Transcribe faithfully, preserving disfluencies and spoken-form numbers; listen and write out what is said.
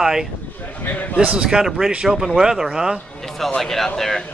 This is kind of British Open weather, huh? It felt like it out there.